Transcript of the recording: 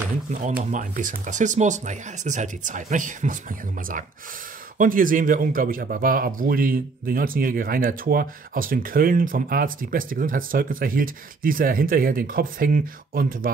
Hier hinten auch nochmal ein bisschen Rassismus. Naja, es ist halt die Zeit, nicht? Muss man ja nun mal sagen. Und hier sehen wir, unglaublich aber wahr, obwohl die 19-jährige Rainer Thor aus den Köln vom Arzt die beste Gesundheitszeugnis erhielt, ließ er hinterher den Kopf hängen und war